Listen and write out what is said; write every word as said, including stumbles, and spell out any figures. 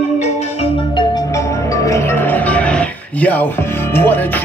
Yo, what a